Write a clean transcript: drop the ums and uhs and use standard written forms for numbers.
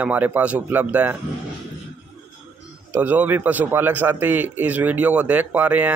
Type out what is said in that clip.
हमारे पास उपलब्ध है। तो जो भी पशुपालक साथी इस वीडियो को देख पा रहे हैं।